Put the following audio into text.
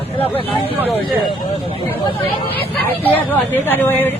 IPS અધિકારી હોય.